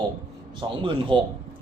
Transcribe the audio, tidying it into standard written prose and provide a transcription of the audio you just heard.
26,000